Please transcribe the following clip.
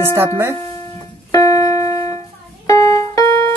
Step में।